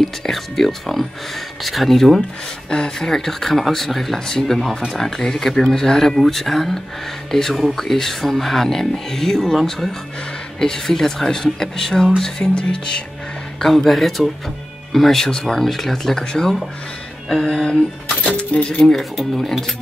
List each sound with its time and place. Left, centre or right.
0.0 s speech: centre
2.7 s music: centre
3.1 s speech: centre
10.6 s speech: centre
12.2 s music: centre
13.6 s speech: centre
18.4 s speech: left
18.8 s speech: centre